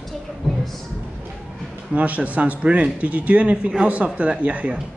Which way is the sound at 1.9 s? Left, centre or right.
Right.